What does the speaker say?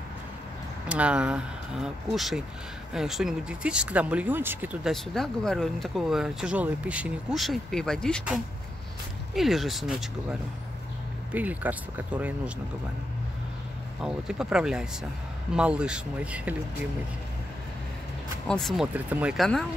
Кушай что-нибудь диетическое, там бульончики туда-сюда, говорю, не такого тяжелой пищи не кушай, пей водичку и лежи, сыночек, говорю. Пей лекарства, которые нужно, говорю. Вот, и поправляйся, малыш мой любимый. Он смотрит мой канал.